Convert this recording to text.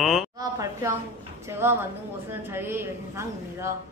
제가 만든 것은 자유의 여신상입니다.